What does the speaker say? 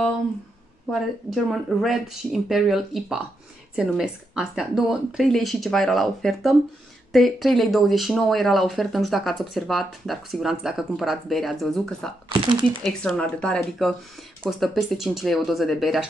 Oare German Red și Imperial IPA se numesc astea două, 3 lei și ceva era la ofertă. 3 lei 29 era la ofertă, nu știu dacă ați observat, dar cu siguranță dacă cumpărați bere ați văzut că s-a scumpit extraordinar de tare, adică costă peste 5 lei o doză de bere, așa.